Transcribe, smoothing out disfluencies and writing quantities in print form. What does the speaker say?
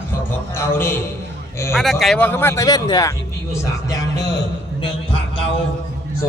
ของเก่าดิ มาแต่ไกลบ่ คือมาแต่เว็นแท้ มีอยู่สามอย่างเด้อ หนึ่ง พระเก่า ส